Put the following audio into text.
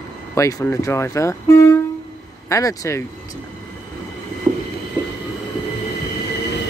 Away from the driver. And a toot.